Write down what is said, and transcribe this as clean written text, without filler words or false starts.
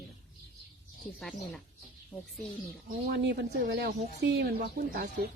ที่ฟันนี่ล่ะ64นี่ล่ะ โอ้วันนี้เพิ่นซื้อไว้แล้ว64มันว่าคุณตาสุก